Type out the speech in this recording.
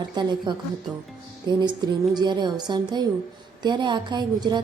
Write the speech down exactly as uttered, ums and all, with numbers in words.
વાર્તા લેખક હતો. તેની સ્ત્રીનું જ્યારે અવસાન થયું ત્યારે આખાય ગુજરાત.